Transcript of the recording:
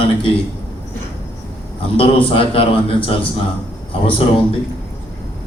దానికి అందరూ సహకారం అందించాల్సిన అవసరం ఉంది.